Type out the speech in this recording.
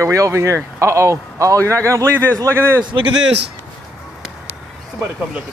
We over here. Uh-oh. Uh-oh, you're not going to believe this. Look at this. Look at this. Somebody come look at